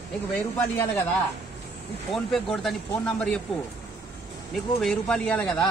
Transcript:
నీకు 1000 రూపాయలు ఇవ్వాలి కదా, నీ ఫోన్ పే కొడతా, నీ ఫోన్ నంబర్ చెప్పు. నీకు 1000 రూపాయలు ఇవ్వాలి కదా.